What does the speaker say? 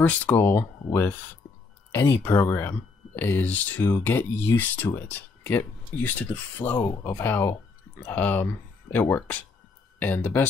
First goal with any program is to get used to it. Get used to the flow of how it works. And the best